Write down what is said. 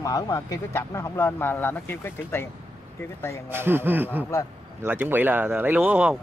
Mở mà kêu cái cặp nó không lên mà là nó kêu cái chữ tiền, kêu cái tiền là không lên. Là chuẩn bị là lấy lúa đúng không?